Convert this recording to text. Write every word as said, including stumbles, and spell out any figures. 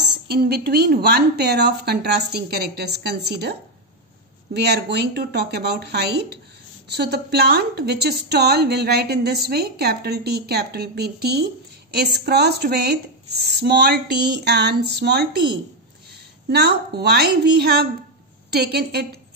In between one pair of contrasting characters, consider we are going to talk about height. So the plant which is tall, will write in this way, capital T, capital P, T is crossed with small t and small t. Now why we have taken it